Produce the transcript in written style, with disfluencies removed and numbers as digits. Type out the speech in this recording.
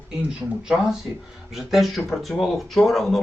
В іншому часі вже те, що працювало вчора, воно.